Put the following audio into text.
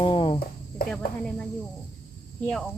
ตั้งแต่บ่ทันได้มาอยู่ เที่ยวออก